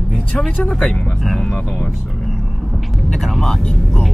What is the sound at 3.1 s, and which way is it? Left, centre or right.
Speech, centre.